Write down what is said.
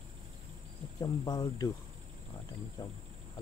Macam baldu. Ada macam.